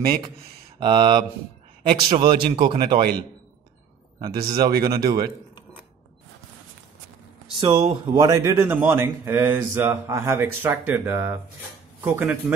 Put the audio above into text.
Make extra virgin coconut oil. Now this is how we're going to do it. So what I did in the morning is I have extracted coconut milk.